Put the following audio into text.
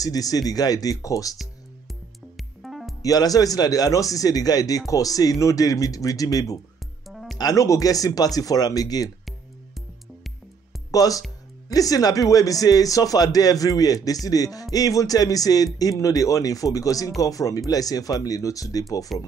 See, they say the guy dey cost. You understand wetin I don see say the guy dey cost, say e no dey redeemable. I no go get sympathy for am again. Cause listen, na people wey be say suffer dey everywhere. They still dey. He even tell me say him no dey on him phone because him come from, e be like say him family no too dey poor from.